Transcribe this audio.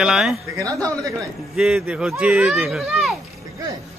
लाए। देखे ना सामने दिख रहे हैं। ये देखो, ये देखो। दिख गए?